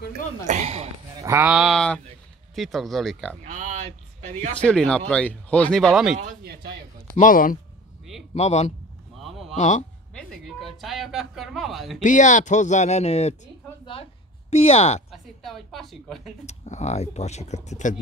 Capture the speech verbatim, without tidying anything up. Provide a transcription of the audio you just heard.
Há, titok, Zolikám. Hát, pedig szülinapra is. Hozni valamit? Hozni a csajokot. Ma van. Mi? Ma van. Ma, ma van. Aha. Mindig, mikor csajok, akkor ma van. Piát hozzá, Nenőt. Mit hozzak? Piát! Azt hittem, hogy pasikot. Aj, pasikot. Te.